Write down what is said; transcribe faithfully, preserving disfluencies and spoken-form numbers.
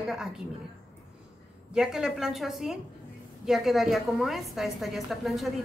Aquí miren. Ya que le plancho así, ya quedaría como esta. Esta ya está planchadita.